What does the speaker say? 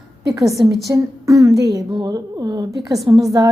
Bir kısım için değil bu, bir kısmımız daha.